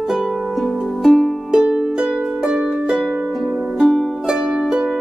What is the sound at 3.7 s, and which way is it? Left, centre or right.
Music, centre.